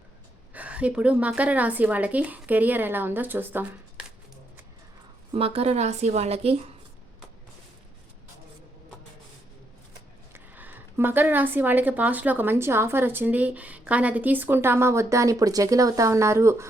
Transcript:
ఇప్పుడు మకర రాశి వాళ్ళకి కెరియర్ ఎలా ఉందో చూస్తాం. మకర రాశి వాళ్ళకి పాస్ట్లో ఒక మంచి ఆఫర్ వచ్చింది, కానీ అది తీసుకుంటామా వద్దా అని ఇప్పుడు జగిలవుతా ఉన్నారు.